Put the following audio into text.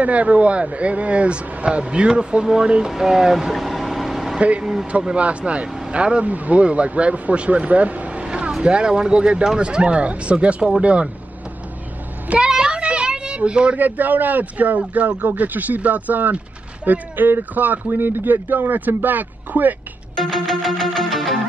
Everyone, it is a beautiful morning, and Peyton told me last night, out of the blue, like right before she went to bed, Dad, I want to go get donuts tomorrow. So guess what we're doing? We're going to get donuts. Go, go, go get your seatbelts on. It's 8 o'clock. We need to get donuts and back quick.